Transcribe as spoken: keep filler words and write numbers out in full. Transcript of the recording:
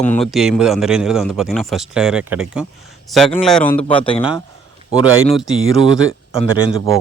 முந்நூற்றி ஐம்பது அந்த ரேஞ்சில் தான் வந்து பார்த்திங்கன்னா ஃபஸ்ட் லேயரே கிடைக்கும். செகண்ட் லேயர் வந்து பார்த்திங்கன்னா ஒரு ஐநூற்றி இருபது அந்த ரேஞ்சு போகும்.